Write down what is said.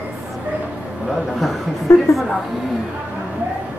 Wala lang. Trip mo lang.